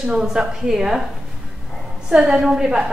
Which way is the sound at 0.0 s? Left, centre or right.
Centre.